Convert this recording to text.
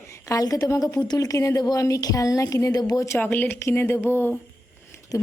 কালকে তোমাকে পুতুল কিনে দেবো আমি, খেলনা কিনে দেবো, চকলেট কিনে দেবো।